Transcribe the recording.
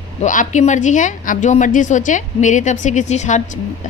तो आपकी मर्जी है, आप जो मर्जी सोचें। मेरी तरफ से किसी हर।